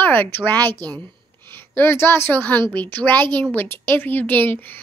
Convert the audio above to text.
Are a dragon. There's also Hungry Dragon, which if you didn't